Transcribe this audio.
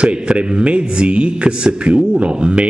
Cioè 3 mezzi x più 1 meno.